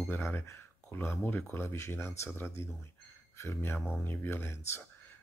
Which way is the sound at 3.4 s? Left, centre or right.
Left.